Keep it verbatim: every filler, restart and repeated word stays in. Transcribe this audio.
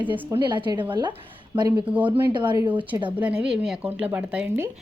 చేసుకోండి. ఇలా చేయడం వల్ల మరి మీకు గవర్నమెంట్ వారు వచ్చే డబ్బులు అనేవి మీ అకౌంట్లో పడతాయండి.